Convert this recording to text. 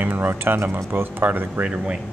Rotundum are both part of the greater wing.